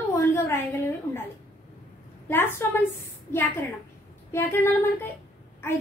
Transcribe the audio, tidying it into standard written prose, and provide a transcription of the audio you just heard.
ఓన్గా వ్రాయగలిగి ఉండాలి. Last Romans వ్యాకరణం. వ్యాకరణాలు మనకి 5.